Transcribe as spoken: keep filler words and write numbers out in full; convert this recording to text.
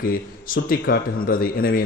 சுட்டி காட்டுகின்றது. எனவே.